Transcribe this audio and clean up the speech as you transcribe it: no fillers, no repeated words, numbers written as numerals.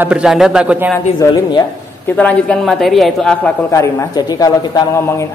Bercanda takutnya nanti zolim ya. Kita lanjutkan materi yaitu akhlakul karimah. Jadi kalau kita ngomongin